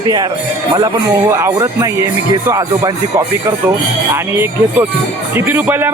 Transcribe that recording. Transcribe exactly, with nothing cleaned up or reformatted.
यार, मला पण मोह आवरत नाहीये. मी घेतो, आजोबांची कॉपी करतो आणि एक घेतोच. किती रुपयाला?